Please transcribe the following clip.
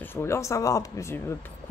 Je voulais en savoir un peu plus.